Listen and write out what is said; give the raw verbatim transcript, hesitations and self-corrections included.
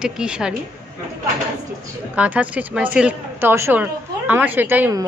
এটা কি শাড়ি? কাঁথা স্টিচ, মানে সিল্ক তসর। আমার সেটাই।